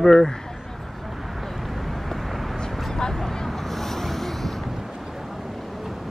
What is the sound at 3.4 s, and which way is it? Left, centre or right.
Vehicle, centre.